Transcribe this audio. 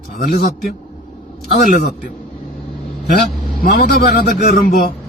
അതല്ലേ സത്യം? അതല്ലേ സത്യം? മമത ഭരണത്തെ കയറുമ്പോ.